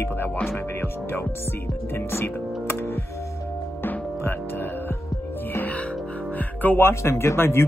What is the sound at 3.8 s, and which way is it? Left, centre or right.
Music, left.